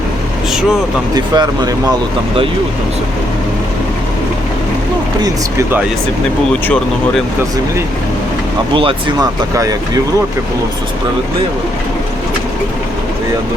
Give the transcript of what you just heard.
Що там ті фермери мало там дають, там все. Ну, в принципі, да, якщо б не було чорного ринка землі, а була ціна така, як в Європі, було все справедливо, то я думаю,